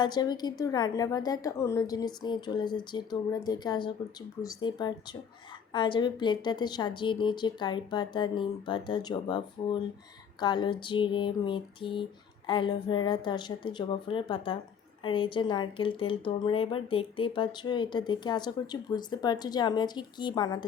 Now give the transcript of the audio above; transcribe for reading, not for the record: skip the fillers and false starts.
আজ আমি কিন্তু রান্না বাঁধা একটা অন্য জিনিস নিয়ে চলে এসেছি, তোমরা দেখে আশা করছি বুঝতেই পারছো। আজ আমি প্লেটটাতে সাজিয়ে নিয়েছি কারি পাতা, নিম পাতা, জবা ফুল, কালো জিরে, মেথি, অ্যালোভেরা, তার সাথে জবা ফুলের পাতা, আর এই যে নারকেল তেল। তোমরা এবার দেখতেই পাচ্ছ, এটা দেখে আশা করছি বুঝতে পারছো যে আমি আজকে কী বানাতে।